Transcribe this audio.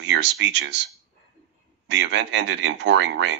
Hear speeches. The event ended in pouring rain.